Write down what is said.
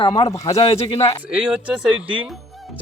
আমার ভাজা হয়েছে কিনা। এই হচ্ছে সেই ডিম।